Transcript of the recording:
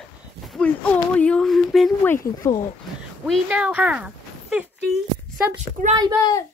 With all you've been waiting for, we now have 50 subscribers!